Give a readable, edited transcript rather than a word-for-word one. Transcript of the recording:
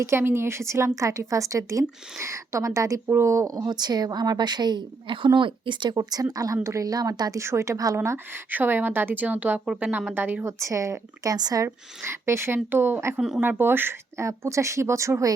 আমি নিয়ে এসেছিলাম 31st দিন। তো আমার দাদি পুরো হচ্ছে আমার বাসায় এখনও স্টে করছেন আলহামদুলিল্লাহ। আমার দাদির শরীরটা ভালো না, সবাই আমার দাদির জন্য দোয়া করবেন। আমার দাদির হচ্ছে ক্যান্সার পেশেন্ট, তো এখন ওনার বয়স 85 বছর হয়ে।